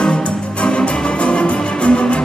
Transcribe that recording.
(no speech)